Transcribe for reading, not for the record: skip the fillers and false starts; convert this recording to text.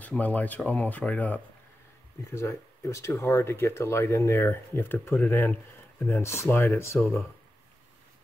So my lights are almost right up because it was too hard to get the light in there. You have to put it in and then slide it so the